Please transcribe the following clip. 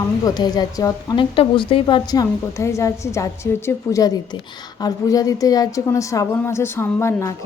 আমি কোথায় যাচ্ছি অনেকটা বুঝতেই পারছি আমি কোথায় যাচ্ছি। যাচ্ছি হচ্ছে পূজা দিতে। আর পূজা দিতে যাচ্ছি কোনো শ্রাবণ মাসের সোমবার না।